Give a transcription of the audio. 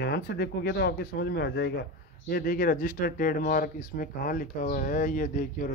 ध्यान से देखोगे तो आपके समझ में आ जाएगा। ये देखिए रजिस्टर्ड ट्रेडमार्क इसमें कहाँ लिखा हुआ है, ये देखिए।